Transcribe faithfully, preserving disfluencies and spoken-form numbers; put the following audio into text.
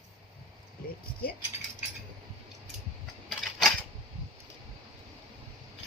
เหลืออีกเยอะ